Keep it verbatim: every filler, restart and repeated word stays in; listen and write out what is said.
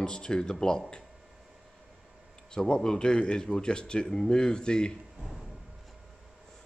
To the block. So what we'll do is we'll just do, move the